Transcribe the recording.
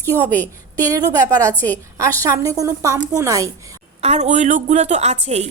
কি হবে? তেলেরও ব্যাপার আছে, আর সামনে কোনো পাম্পও নাই। আর ওই লোকগুলো তো আছেই।